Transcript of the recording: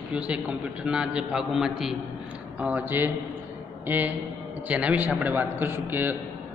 છે કમ્પ્યુટરના જે ભાગોમાંથી જે એ જેના વિશે આપણે વાત કરીશું કે.